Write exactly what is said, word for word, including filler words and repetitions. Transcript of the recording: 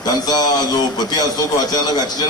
त्यांचा जो पती असतो तो अचानक ॲक्सिडेंट.